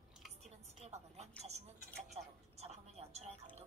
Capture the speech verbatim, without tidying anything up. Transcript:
스티븐 스필버그는 자신은 제작자로 작품을 연출할 감독.